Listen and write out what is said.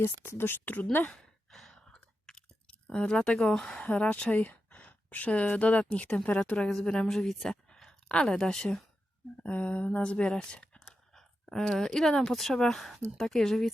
Jest dość trudne, dlatego raczej przy dodatnich temperaturach zbieram żywicę, ale da się nazbierać. Ile nam potrzeba takiej żywicy?